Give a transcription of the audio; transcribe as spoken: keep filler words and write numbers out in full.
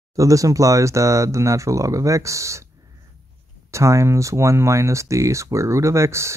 So this implies that the natural log of x times one minus the square root of x.